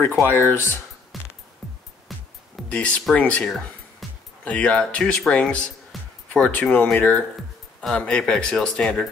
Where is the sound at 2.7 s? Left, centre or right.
Centre.